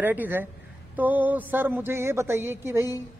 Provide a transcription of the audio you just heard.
Varieties है। तो sir मुझे ये बताइए कि भाई।